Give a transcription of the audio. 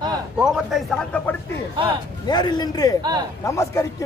கோபத்தை சாந்தப்படுத்தி நேரில் நின்று நமஸ்கரிக்கும்.